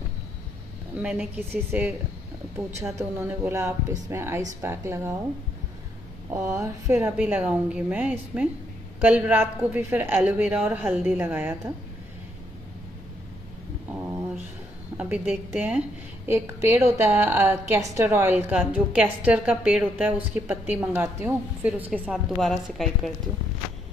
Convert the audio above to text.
मैंने किसी से पूछा तो उन्होंने बोला आप इसमें आइस पैक लगाओ, और फिर अभी लगाऊंगी मैं इसमें। कल रात को भी फिर एलोवेरा और हल्दी लगाया था, और अभी देखते हैं। एक पेड़ होता है कैस्टर ऑयल का, जो कैस्टर का पेड़ होता है उसकी पत्ती मंगाती हूँ, फिर उसके साथ दोबारा सिकाई करती हूँ।